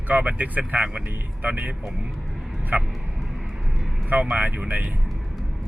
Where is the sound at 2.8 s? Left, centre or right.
Centre.